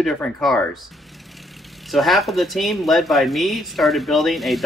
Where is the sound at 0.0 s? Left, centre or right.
Centre.